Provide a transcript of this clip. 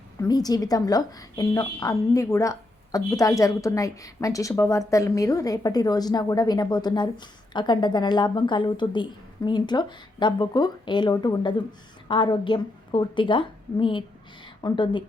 మీ జీవితంలో ఎన్నో అన్నీ కూడా అద్భుతాలు జరుగుతున్నాయి. మంచి శుభవార్తలు మీరు రేపటి రోజున కూడా వినబోతున్నారు. అఖండ ధనలాభం కలుగుతుంది. మీ ఇంట్లో డబ్బుకు ఏ లోటు ఉండదు. ఆరోగ్యం పూర్తిగా మీ ఉంటుంది.